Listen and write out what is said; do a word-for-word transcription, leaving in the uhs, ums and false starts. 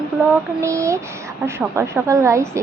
Blog নিয়ে। আর সকাল সকাল গাইস।